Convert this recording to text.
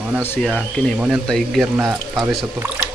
Mao na siya kini mao ni ang tiger na pares ato.